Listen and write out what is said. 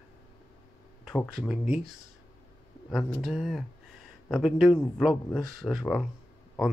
Talk to my niece, and I've been doing Vlogmas as well on.